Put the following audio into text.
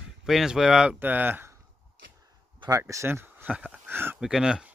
Being as we're out there practicing, we're gonna